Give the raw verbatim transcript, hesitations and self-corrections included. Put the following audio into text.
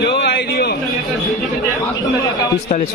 પિસ્તાલીસ.